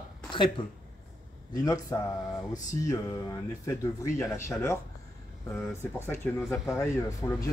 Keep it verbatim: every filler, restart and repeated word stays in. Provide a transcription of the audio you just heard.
Très peu. L'inox a aussi euh, un effet de vrille à la chaleur. Euh, c'est pour ça que nos appareils font l'objet